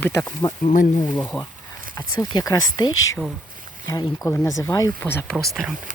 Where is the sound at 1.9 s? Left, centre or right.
Left.